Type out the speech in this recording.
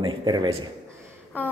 Niin, terveisiä.